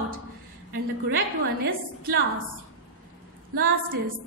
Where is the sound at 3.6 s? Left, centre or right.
Right.